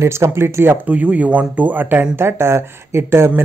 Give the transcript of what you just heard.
It's completely up to you. You want to attend that. It may